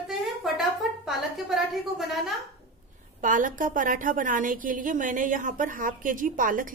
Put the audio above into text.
हैं फटाफट पालक के पराठे को बनाना। पालक का पराठा बनाने के लिए मैंने यहाँ पर ½ केजी पालक।